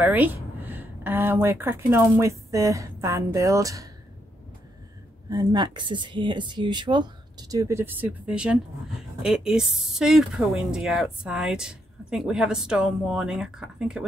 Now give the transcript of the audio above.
And we're cracking on with the van build. And Max is here as usual to do a bit of supervision. It is super windy outside. I think we have a storm warning. I think it was.